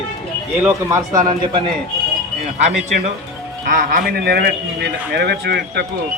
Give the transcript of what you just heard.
ఏలోకి మారుస్తానని చెప్పని హామీ ఇచ్చిండు. ఆ హామీని నెరవేర్చుటకు.